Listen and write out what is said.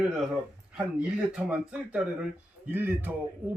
예를 들어서 한 1리터만 쓸 자리를 1리터